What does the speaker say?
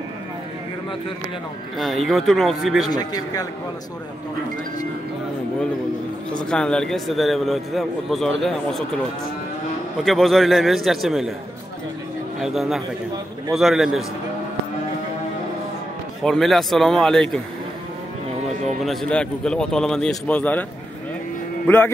24 million 600. Ha, 24 million 600 ga berishmoqchi. Kepkalik bola so'rayapti. Ha, bo'ldi, bo'ldi. Qiziqqanlarga Sirdaryo viloyatida ot bozorida ot sotilyapti. Aka, bozoringlar bersin, charchamanglar. Arzon narx ekan. Bozoringlar bersin. Hormanglar, assalomu alaykum. Hurmatli obunachilar, aka-ukalar, ot olaman degan ishqibozlari. Bular.